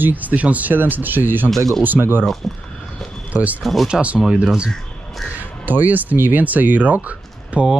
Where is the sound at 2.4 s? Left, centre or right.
Centre.